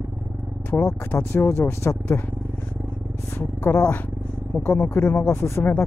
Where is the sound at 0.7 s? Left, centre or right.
Left.